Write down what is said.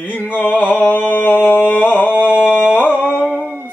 が。